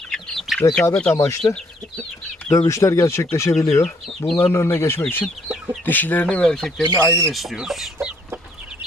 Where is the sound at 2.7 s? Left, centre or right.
Left.